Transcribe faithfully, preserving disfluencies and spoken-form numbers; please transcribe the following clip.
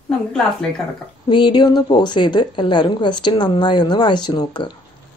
നമുക്ക് ക്ലാസ്സിലേക്ക് കടക്കാം. വീഡിയോ ഒന്ന് പോസ് ചെയ്ത് എല്ലാവരും ക്വസ്റ്റ്യൻ നന്നായി ഒന്ന് വായിച്ചു നോക്കുക.